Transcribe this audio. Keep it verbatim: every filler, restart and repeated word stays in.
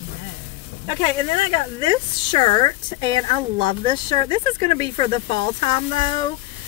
Okay, and then I got this shirt, and I love this shirt. This is gonna be for the fall time, though.